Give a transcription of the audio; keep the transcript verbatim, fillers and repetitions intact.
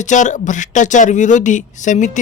भ्रष्टाचार विरोधी समिती.